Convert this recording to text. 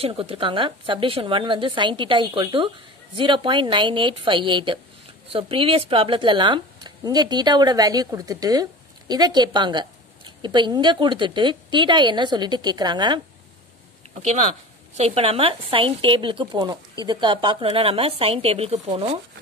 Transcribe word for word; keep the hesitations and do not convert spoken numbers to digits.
கொடுத்துருக்காங்க. Subdivision one வந்து sine theta equal to zero point nine eight five eight. So previous ப்ராப்ளத்துலலாம் இங்கே டீட்டாவோட value கொடுத்துட்டு இதை கேட்பாங்க. இப்போ இங்கே கொடுத்துட்டு டீட்டா என்ன சொல்லிட்டு கேட்குறாங்க. ஓகேவா? ஸோ இப்போ நம்ம சைன் டேபிளுக்கு போகணும். இதுக்கு பார்க்கணும்னா நம்ம சைன் டேபிளுக்கு போகணும்.